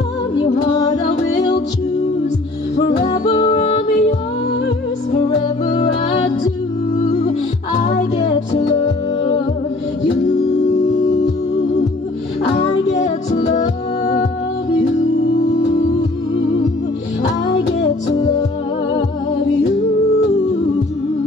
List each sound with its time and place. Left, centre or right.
0.4 s music: left
2.7 s music: left
5.7 s music: left
12.5 s music: left